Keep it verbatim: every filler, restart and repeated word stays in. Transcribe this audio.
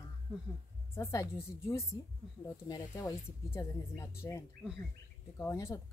Sasa juzi juzi ndo tumeletewa hizi picha zenye zina trend, tukaonyeshwa.